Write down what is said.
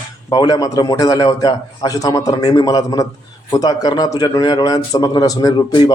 बाहुल्या मात्र मोठ्या झाल्या होत्या. अश्वत्थामा तर नेहमी मला म्हणत होता, कर्णा, तुझ्या निळ्या डोळ्यांत चमकणाऱ्या सोनेरी रुपेरी.